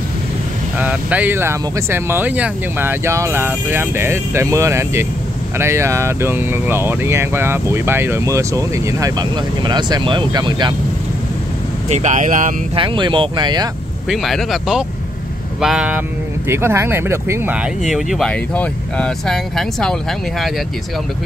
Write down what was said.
Đây là một cái xe mới nha, nhưng mà do là tụi em để trời mưa này anh chị. Ở đây đường lộ đi ngang qua bụi bay rồi mưa xuống thì nhìn hơi bẩn thôi, nhưng mà đó xe mới 100%. Hiện tại là tháng 11 này á, khuyến mãi rất là tốt. Và chỉ có tháng này mới được khuyến mãi nhiều như vậy thôi. Sang tháng sau là tháng 12 thì anh chị sẽ không được khuyến.